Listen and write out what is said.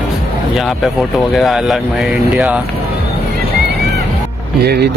यहाँ पे फोटो वगैरह, I love my India. ये।